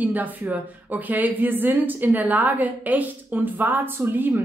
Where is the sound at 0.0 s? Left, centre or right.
Right.